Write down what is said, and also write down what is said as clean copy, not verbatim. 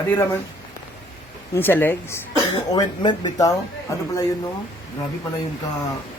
Di raman. Yung sa legs. Yung ointment bitaw. Ano pala yun, no? Grabe pala yun ka.